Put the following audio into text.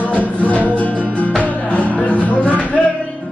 Personaje.